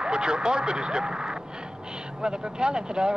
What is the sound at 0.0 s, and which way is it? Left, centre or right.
Speech, right.